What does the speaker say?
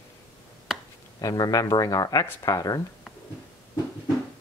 And remembering our X pattern,